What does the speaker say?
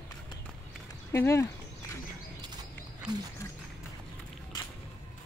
इधर।